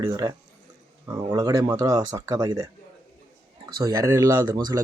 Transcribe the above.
ಮಾಡಿದ್ದಾರೆ. ಒಳಗಡೆ ಮಾತ್ರ ಸಖತ್ತಾಗಿದೆ. ಸೊ ಯಾರ್ಯಾರೆಲ್ಲ ಧರ್ಮಸ್ಥಳ.